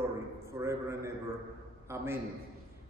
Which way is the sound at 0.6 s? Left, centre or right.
Centre.